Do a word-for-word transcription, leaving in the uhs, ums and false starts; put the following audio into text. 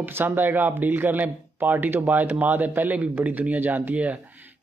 पसंद आएगा, आप डील कर लें। पार्टी तो बाएतमाद है, पहले भी बड़ी दुनिया जानती है।